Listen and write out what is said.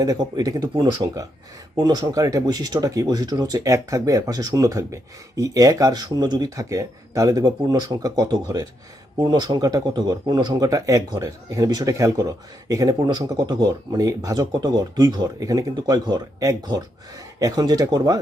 দেখো, এটা কিন্তু পূর্ণ সংখ্যা। পূর্ণ সংখ্যার এটা বৈশিষ্ট্যটা কি? বৈশিষ্ট্যটা হচ্ছে এক থাকবে, এর পাশে শূন্য থাকবে। এই এক আর শূন্য যদি থাকে তাহলে দেখবা পূর্ণ সংখ্যা কত ঘরের, পূর্ণ সংখ্যাটা কত ঘর? পূর্ণ সংখ্যাটা এক ঘরের। এখানে বিষয়টা খেয়াল করো, এখানে পূর্ণ সংখ্যা কত ঘর, মানে ভাজক কত ঘর? দুই ঘর। এখানে কিন্তু কয় ঘর? এক ঘর। এখন যেটা করবা,